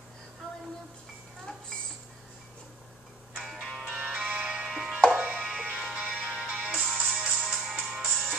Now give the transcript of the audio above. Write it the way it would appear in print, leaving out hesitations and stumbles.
Our new cups.